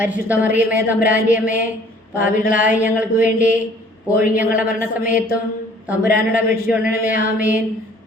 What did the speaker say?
പരിശുദ്ധ മറിയമേ തമ്പുരാന്റെ അമ്മേ, പാപികളായ ഞങ്ങൾക്ക് വേണ്ടി ഇപ്പോഴും ഞങ്ങളുടെ മരണസമയത്തും തമ്പുരാനോട് അപേക്ഷിച്ചുകൊള്ളണമേ. ആമേൻ.